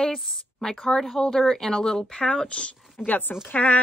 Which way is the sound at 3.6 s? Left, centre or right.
Left.